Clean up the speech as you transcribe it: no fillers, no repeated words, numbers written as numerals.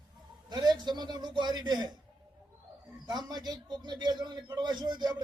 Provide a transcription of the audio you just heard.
દરેક સમાજના લોકો હારી બેહે. ગામમાં ક્યાંક કોકને બે જણાને કડવાશ હોય તો આપણે.